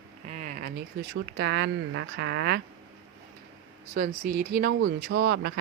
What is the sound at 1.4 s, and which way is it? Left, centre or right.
A woman's voice, right.